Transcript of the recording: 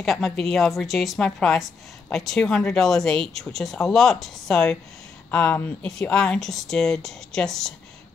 Check out my video. I've reduced my price by $200 each, which is a lot. So if you are interested, just